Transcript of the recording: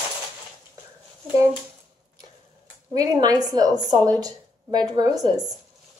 Again, really nice little solid red roses.